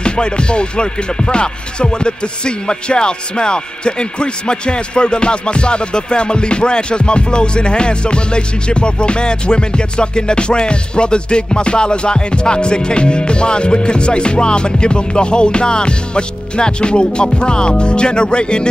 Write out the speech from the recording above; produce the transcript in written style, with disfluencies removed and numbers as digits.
Spite of foes lurking the prowl. So I live to see my child smile. To increase my chance, fertilize my side of the family branch. As my flows enhance the relationship of romance. Women get stuck in a trance. Brothers dig my style as I intoxicate their minds with concise rhyme and give them the whole nine. My natural, a prime, generating.